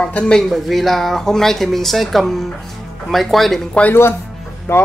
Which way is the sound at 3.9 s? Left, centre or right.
Left.